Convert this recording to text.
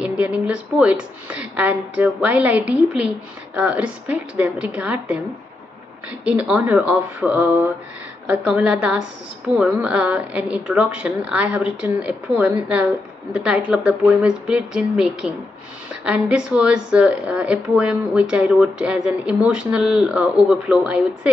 Indian English poets. And while I deeply respect them, regard them, in honor of Kamala Das's poem, an introduction, I have written a poem. The title of the poem is Bridge in Making. And this was a poem which I wrote as an emotional overflow, I would say.